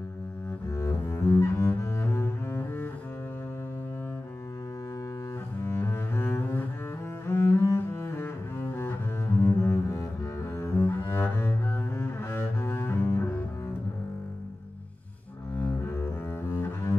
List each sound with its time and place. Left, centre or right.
0.7 s cello: left
5.7 s cello: left
9.4 s double bass: left
10.6 s cello: left
12.0 s double bass: left
15.9 s double bass: left